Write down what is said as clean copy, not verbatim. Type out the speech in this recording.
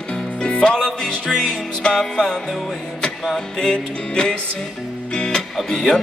If all of these dreams might find their way into my day-to-day scene, I'll be